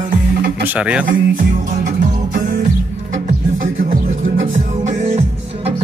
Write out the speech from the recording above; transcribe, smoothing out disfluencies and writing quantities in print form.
Marche arrière.